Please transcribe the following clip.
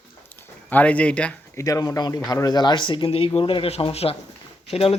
আর এই যে এটারও মোটামুটি ভালো রেজাল্ট আসছে, কিন্তু এই গরুটার একটা সমস্যা, সেটা হলো।